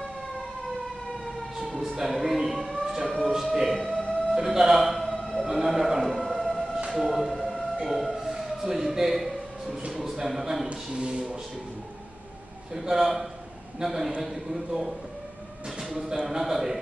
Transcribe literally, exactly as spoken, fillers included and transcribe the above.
植物体の上に付着をして、それから、まあ、何らかの気候を通じてその植物体の中に侵入をしてくる。それから中に入ってくると、植物体の中で。